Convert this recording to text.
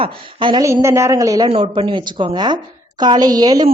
அதனால் இந்த நேரங்களையெல்லாம் நோட் பண்ணி வச்சுக்கோங்க. காலை 7.